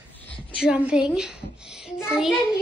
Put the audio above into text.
Jumping. 3.